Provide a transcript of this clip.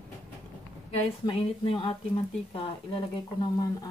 Guys, mainit na yung ating mantika. Ilalagay ko naman.